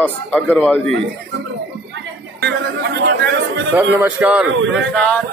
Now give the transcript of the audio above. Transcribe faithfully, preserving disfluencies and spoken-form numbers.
अग्रवाल जी। Sir नमस्कार। नमस्कार।